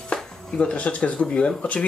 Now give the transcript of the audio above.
I go troszeczkę zgubiłem. Oczywiście.